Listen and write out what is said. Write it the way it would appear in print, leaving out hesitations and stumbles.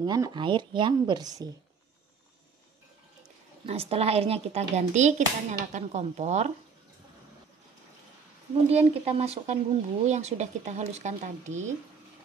Dengan air yang bersih. Nah, setelah airnya kita ganti, kita nyalakan kompor. Kemudian kita masukkan bumbu yang sudah kita haluskan tadi.